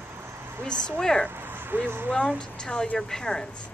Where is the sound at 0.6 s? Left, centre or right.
Centre.